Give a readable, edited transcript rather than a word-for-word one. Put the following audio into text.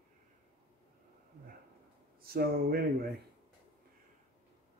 So anyway,